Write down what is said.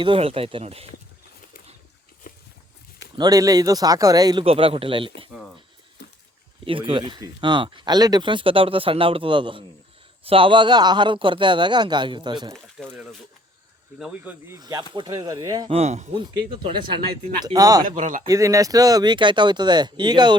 ಇದು ಹೇಳ್ತೈತೆ ನೋಡಿ. ನೋಡಿ, ಇಲ್ಲಿ ಇದು ಸಾಕವ್ರೆ, ಇಲ್ಲಿ ಗೊಬ್ಬರ ಕೊಟ್ಟಿಲ್ಲ ಇಲ್ಲಿ. ಇದಕ್ಕೂ. ಹಾಂ, ಅಲ್ಲೇ ಡಿಫ್ರೆನ್ಸ್ ಗೊತ್ತಾಗ್ಬಿಡ್ತದೆ, ಸಣ್ಣ ಆಗ್ಬಿಡ್ತದೆ ಅದು. ಸೊ ಅವಾಗ ಆಹಾರದ ಕೊರತೆ ಆದಾಗ ಹಂಗೆ ಆಗಿರ್ತದೆ ಅಷ್ಟೇ. ಅಷ್ಟೇ ಅವ್ರು ಹೇಳೋದು. ಈಗ ನಾವು ಈಗ ಈ ಗ್ಯಾಪ್ ಕೊಟ್ರೆ ಇದಾರೆ. ಮುಂದ್ ಕೈ ತೊಡೆ ಸಣ್ಣ ಐತಿ, ಇನ್ನ ಈ ಮಳೆ ಬರಲ್ಲ. ಇದು ನೆಕ್ಸ್ಟ್ ವೀಕ್ ಆಯ್ತಾ ಹೋಯ್ತದೆ ಈಗ.